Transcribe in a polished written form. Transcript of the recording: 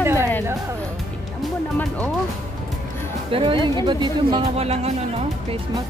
Hello. Tignan mo naman, oh. Pero yung iba dito, mga walang ano, no? Face mask.